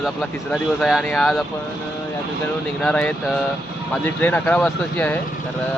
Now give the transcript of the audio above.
आज आपला तिसरा दिवस आहे आणि आज आपण या ठिकाणाहून निघणार आहेत. माझी ट्रेन 11 वाजताची आहे, तर.